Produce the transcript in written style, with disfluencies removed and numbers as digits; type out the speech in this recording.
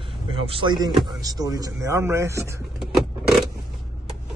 We have sliding and storage in the armrest.